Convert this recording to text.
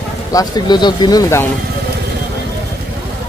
Plastic लोजक दिनु न त आउनु।